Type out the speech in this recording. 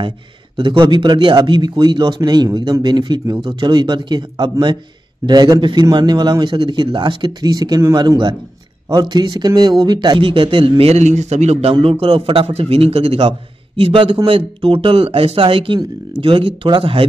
है। तो देखो अभी पलट दिया, अभी भी कोई लॉस में नहीं हूँ, एकदम बेनिफिट में हूँ। तो चलो इस बार देखिए अब मैं ड्रैगन पे फिर मारने वाला हूँ। ऐसा कि देखिए लास्ट के 3 सेकेंड में मारूंगा और 3 सेकेंड में वो भी टाइम ही कहते हैं। मेरे लिंक से सभी लोग डाउनलोड करो और फटाफट से विनिंग करके दिखाओ। इस बार देखो मैं टोटल ऐसा है कि जो है कि थोड़ा सा हैवी।